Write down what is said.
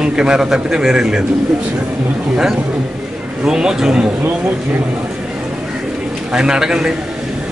Camera తప్పితే వేరే లేదు. రూము జూము ఆయన అడగండి.